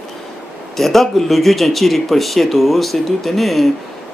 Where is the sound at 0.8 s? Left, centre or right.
Centre.